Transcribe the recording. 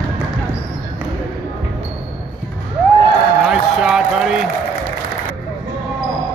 Nice shot, buddy.